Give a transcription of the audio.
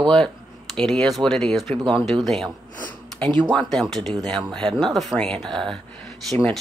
What? It is what it is. People gonna do them. And you want them to do them. I had another friend. She mentioned.